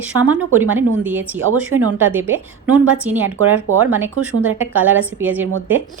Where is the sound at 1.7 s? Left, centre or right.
Right.